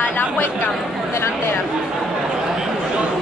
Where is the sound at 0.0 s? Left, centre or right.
Left.